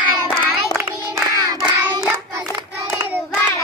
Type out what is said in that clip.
బాయి తిరిగినా బాయిలొక్క సుక్కలేదు.